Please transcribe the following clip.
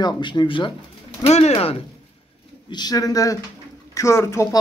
Yapmış ne güzel. Böyle yani. İçlerinde kör, topal.